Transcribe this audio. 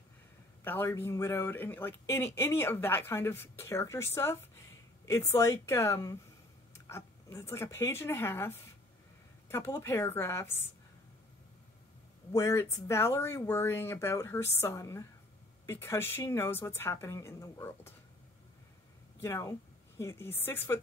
Valerie being widowed, and like any of that kind of character stuff. It's like a page and a half, couple of paragraphs, where it's Valerie worrying about her son because she knows what's happening in the world. You know, he's 6 foot.